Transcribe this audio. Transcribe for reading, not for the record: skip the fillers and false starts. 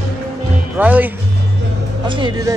Riley, I was gonna do this.